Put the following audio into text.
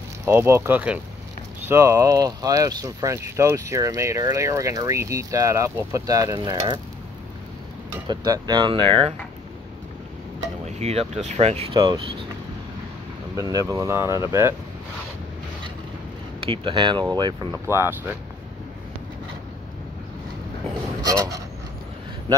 Hobo cooking. So I have some French toast here I made earlier. We're going to reheat that up. We'll put that in there. We'll put that down there. And we heat up this French toast. I've been nibbling on it a bit. Keep the handle away from the plastic. There we go.